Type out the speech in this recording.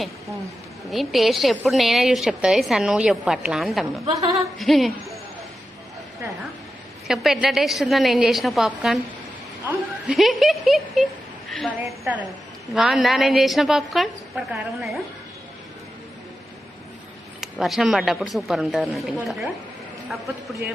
ఇది టేస్ట్ ఎప్పుడు నేనే చూసి చెప్తా, సన్ నువ్వు చెప్పు అట్లా అంటాం. చెప్పు ఎట్లా టేస్ట్ ఉందో నేను చేసిన పాప్కార్న్. బాగుందా నేను చేసిన పాప్కార్న్? సూపర్ కారం ఉన్నాయా? వర్షం పడ్డప్పుడు సూపర్ ఉంటుంది అన్నట్టు ఇంకా. కాకపోతే ఇప్పుడు.